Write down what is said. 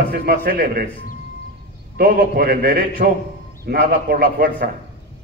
Frases más célebres: todo por el derecho, nada por la fuerza.